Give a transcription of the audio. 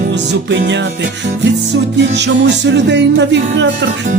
Зупиняти. Відсутній чомусь у людей навігатор.